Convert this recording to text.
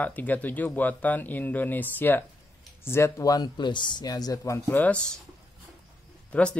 H37 buatan Indonesia Z1 Plus ya, Z1 Plus. Terus di